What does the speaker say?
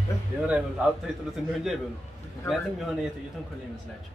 የምር አይበሉት። አውጥተው ይጥሉት እንደው እንጂ አይበሉም። ምክንያቱም የሆነ የተንኮል ይመስላቸው።